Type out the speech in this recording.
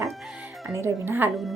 आणि रवीना हलवून.